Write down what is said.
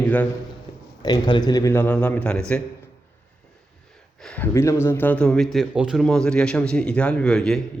Güzel, en kaliteli villalardan bir tanesi. Villamızın tanıtımı bitti. Oturma hazır, yaşam için ideal bir bölge.